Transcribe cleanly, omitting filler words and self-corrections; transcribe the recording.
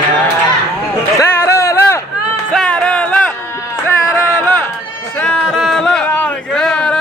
Saddle up! Saddle up! Saddle up! Saddle up! Saddle.